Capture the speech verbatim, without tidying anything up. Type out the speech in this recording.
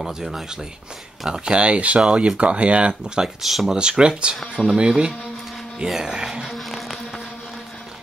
Will do nicely. Okay, so you've got here, looks like it's some of the script from the movie. Yeah.